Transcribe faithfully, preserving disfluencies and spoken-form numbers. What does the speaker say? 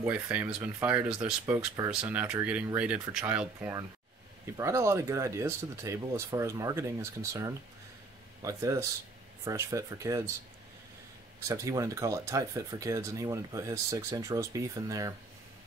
Boy fame has been fired as their spokesperson after getting raided for child porn. He brought a lot of good ideas to the table as far as marketing is concerned. Like this, Fresh Fit for Kids. Except he wanted to call it Tight Fit for Kids, and he wanted to put his six-inch roast beef in there.